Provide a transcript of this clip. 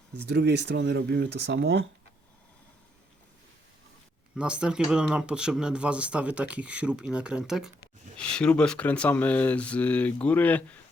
Z drugiej strony robimy to samo. Następnie będą nam potrzebne dwa zestawy takich śrub i nakrętek. Śrubę wkręcamy z góry.